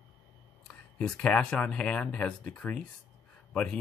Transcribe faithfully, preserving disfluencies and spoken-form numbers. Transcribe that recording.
His cash on hand has decreased, but he